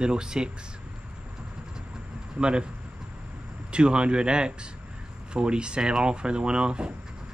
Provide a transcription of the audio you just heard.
Little 6. About a 200x. 47 for the one off.